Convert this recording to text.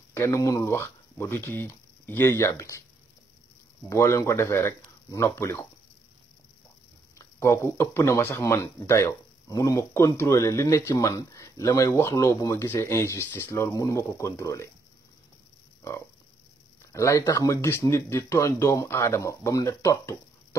Kenn mënul wax ba du ci yéey yàbbi ci. Boo leen ko defee rek noppaliku. Kooku ëpp na ma sax man dayo, mënuma contrôler li ne ci man, la may wax loo bu ma gisee injustice, loolu mënuma ko contrôler. Waaw, lay tax ma gis nit di tooñ doomu aadama ba mu ne tottu.